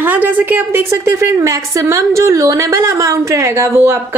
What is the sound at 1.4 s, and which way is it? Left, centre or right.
A woman's voice, right.